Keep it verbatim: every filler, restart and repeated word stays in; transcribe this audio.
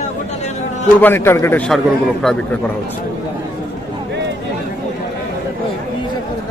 কুরবানির টার্গেটের ষাঁড় গরুগুলো ক্রয় বিক্রয় করা হচ্ছে।